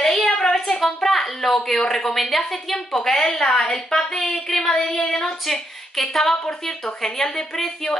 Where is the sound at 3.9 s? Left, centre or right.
Centre.